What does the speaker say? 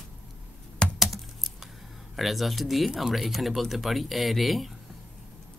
Result দিয়ে আমরা এখানে বলতে পারি অ্যারে।